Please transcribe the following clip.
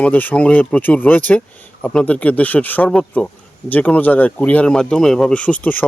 আমাদের সংগ্রহে প্রচুর রয়েছে। আপনাদেরকে দেশের সর্বত্র যে কোনো জায়গায় কুরিয়ারের মাধ্যমে এভাবে সুস্থ।